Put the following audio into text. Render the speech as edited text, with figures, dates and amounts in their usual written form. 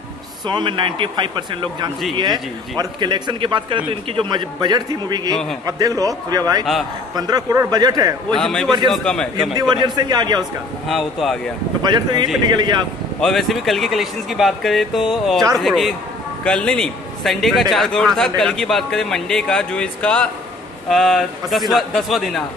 100 में 95% लोग जान चुकी है। और कलेक्शन की बात करें तो इनकी जो बजट थी मूवी की, अब देख लो सूर्या भाई, 15 करोड़ बजट है, वो हिंदी वर्जन से ही आ गया उसका। हाँ वो तो आ गया, तो बजट तो यहीं पे निकल गया आप। और वैसे भी कल की कलेक्शन की बात करें तो 4 करोड़, कल नहीं, संडे का 4 करोड़ था। कल की बात करें मंडे का जो इसका 10वां दिन।